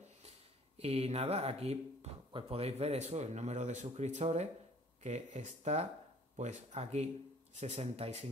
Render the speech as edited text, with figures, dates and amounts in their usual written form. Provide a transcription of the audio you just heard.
Y nada, aquí pues podéis ver eso, el número de suscriptores que está pues aquí, 65.